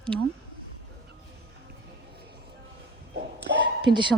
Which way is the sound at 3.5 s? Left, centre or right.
Right.